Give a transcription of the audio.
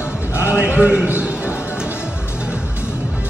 Ale Cruz.